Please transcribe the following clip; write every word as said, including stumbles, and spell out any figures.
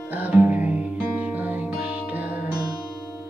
Everything's dead.